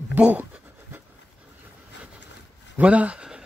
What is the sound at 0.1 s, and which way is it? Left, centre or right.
Speech, right.